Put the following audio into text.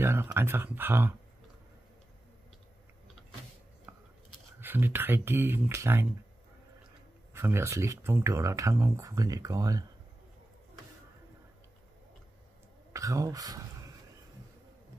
Ja, noch einfach ein paar so eine 3D, einen kleinen, von mir aus Lichtpunkte oder Tannenbaumkugeln, egal, drauf.